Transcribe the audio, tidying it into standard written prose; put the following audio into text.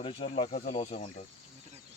4.5 लाखाचा लॉस आहे म्हणतात.